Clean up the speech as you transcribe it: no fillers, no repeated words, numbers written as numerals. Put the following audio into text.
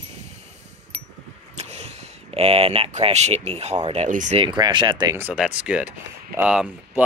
And that crash hit me hard. At least it didn't crash that thing, so that's good. But